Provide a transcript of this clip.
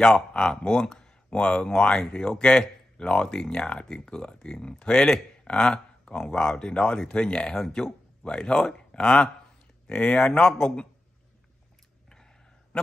Do muốn mua ở ngoài thì ok, lo tiền nhà, tiền cửa, tiền thuê đi, còn vào trên đó thì thuê nhẹ hơn chút vậy thôi. Thì nó cũng.